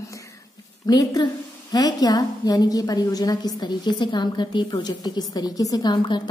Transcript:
नेत्र है क्या, यानी कि परियोजना किस तरीके से काम करती है, प्रोजेक्ट किस तरीके से काम करता।